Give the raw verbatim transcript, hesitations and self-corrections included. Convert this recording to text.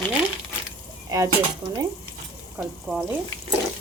Add చేసుకొని కలుపుకోవాలి.